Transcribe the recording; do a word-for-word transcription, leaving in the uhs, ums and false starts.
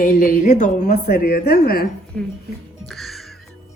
Elleriyle dolma sarıyor, değil mi?